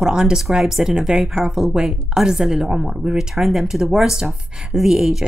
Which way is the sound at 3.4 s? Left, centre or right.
Centre.